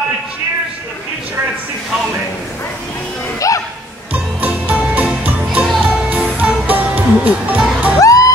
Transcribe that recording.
Cheers to the future at Sacome.